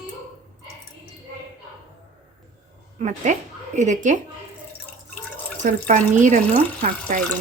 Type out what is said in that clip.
ಮತ್ತು ಇದಕ್ಕೆ ಸ್ವಲ್ಪ ನೀರನ್ನು ಹಾಕ್ತಾಯಿದ್ದೀನಿ.